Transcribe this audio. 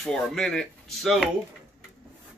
For a minute, so.